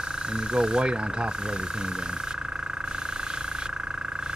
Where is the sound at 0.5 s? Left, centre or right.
Right.